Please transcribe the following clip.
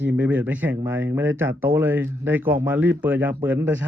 ทีมเบเบดไปแข่งมายังไม่ได้จัดโต๊ะเลย ได้กล่องมารีบเปิดอยากเปิดตั้งแต่เช้า